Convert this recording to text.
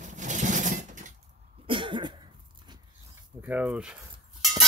Because